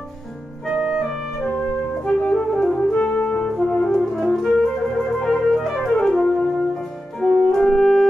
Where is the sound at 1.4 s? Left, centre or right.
Left.